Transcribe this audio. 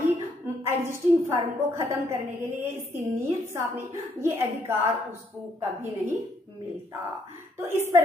Existing firm को खत्म करने के लिए इसकी नीयत साफ नहीं, ये अधिकार उसको कभी नहीं मिलता। तो इस पर।